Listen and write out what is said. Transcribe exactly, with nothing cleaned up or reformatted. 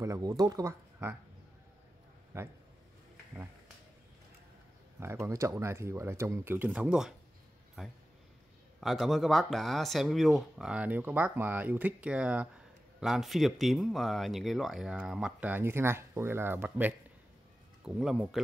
Phải là gỗ tốt các bác. Đấy. Đấy. Đấy, còn cái chậu này thì gọi là trồng kiểu truyền thống rồi. Đấy. À, cảm ơn các bác đã xem cái video. À, nếu các bác mà yêu thích uh, lan phi điệp tím và những cái loại uh, mặt uh, như thế này, có nghĩa là mặt bệt, cũng là một cái.